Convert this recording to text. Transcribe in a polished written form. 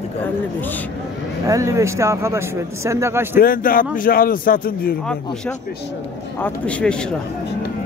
55. 55'te arkadaş verdi. Sen de kaçta? Ben de 60'a alın satın diyorum ben de. 60'a 65 lira.